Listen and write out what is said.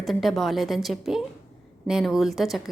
బాగోలేదని చెప్పి నేను ఊలుతో చక్కగా.